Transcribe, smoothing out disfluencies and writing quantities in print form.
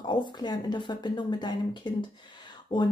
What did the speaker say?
Aufklären in der Verbindung mit deinem Kind. Und